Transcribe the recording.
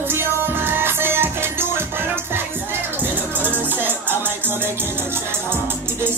On my ass, say I can't do it, but I'm packing. In a sack, I might come back in the trap. If they